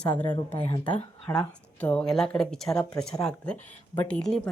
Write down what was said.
ಸಾವಿರ ರೂಪಾಯಿ ಅಂತ ಹಣ ಎಲ್ಲ ಕಡೆ ವಿಚಾರ ಪ್ರಚಾರ ಆಗ್ತದೆ. ಬಟ್ ಇಲ್ಲಿ.